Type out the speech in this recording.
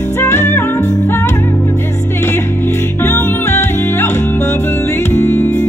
I'm thirsty. You're my believe.